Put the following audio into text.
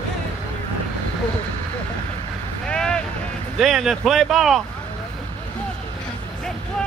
Then let's play ball.